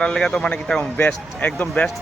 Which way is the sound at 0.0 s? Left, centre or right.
Centre.